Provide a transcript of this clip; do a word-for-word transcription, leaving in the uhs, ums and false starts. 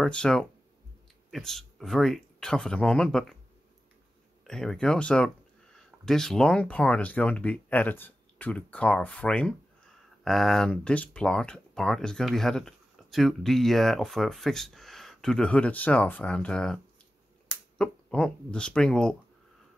So it's very tough at the moment, but here we go. So this long part is going to be added to the car frame, and this part part is going to be added to the uh, of uh, fixed to the hood itself. And uh, oh, oh, the spring will.